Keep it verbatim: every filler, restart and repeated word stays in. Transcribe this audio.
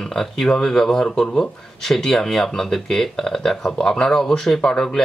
কিভাবে ব্যবহার করব সেটি আমি আপনাদেরকে দেখাবো। আপনারা অবশ্যই এই পাউডারগুলো।